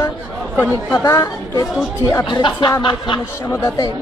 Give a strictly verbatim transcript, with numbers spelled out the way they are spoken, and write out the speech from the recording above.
Con il papà che tutti apprezziamo e conosciamo da tempo.